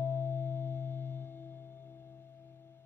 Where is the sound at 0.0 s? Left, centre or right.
Left.